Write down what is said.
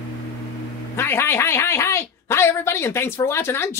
Hi, hi, hi, hi, hi! Hi, everybody, and thanks for watching. I'm